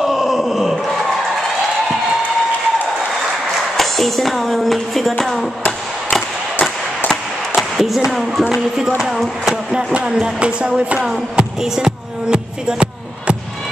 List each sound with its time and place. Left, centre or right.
0.0 s groan: centre
3.7 s speech: centre
7.5 s a sound: centre
8.1 s speech: centre
9.9 s music: centre
11.0 s speech: centre